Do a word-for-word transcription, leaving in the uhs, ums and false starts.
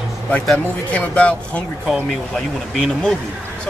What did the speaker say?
Like that movie came about, Hungry called me, was like, you wanna be in the movie? So